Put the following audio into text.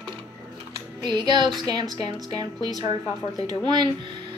Here you go. Scan, scan, scan. Please hurry. 5, 4, 3, 2, 1.